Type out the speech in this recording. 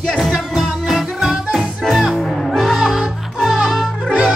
Есть одна награда — смех.